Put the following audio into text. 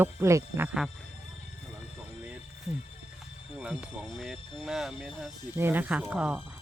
ยกเหล็กนะคะ ข้างหลัง2 เมตร ข้างหลัง2 เมตร ข้างหน้าเมตร50 นี่นะคะก็